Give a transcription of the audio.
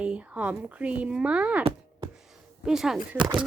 หอมครีมมาก ไปสั่งซื้อกัน